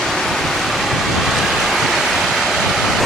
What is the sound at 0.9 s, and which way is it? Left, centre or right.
Waves, centre.